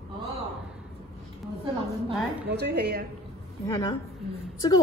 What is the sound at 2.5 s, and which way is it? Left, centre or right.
Speech, right.